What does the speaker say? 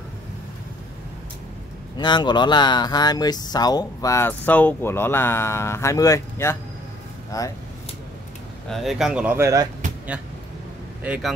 Ngang của nó là 26 và sâu của nó là 20 nhá. Đấy. Ê căng của nó về đây nhá. Ê căng.